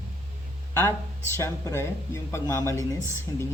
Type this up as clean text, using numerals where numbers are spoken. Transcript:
At syempre, yung pagmamalinis, hindi.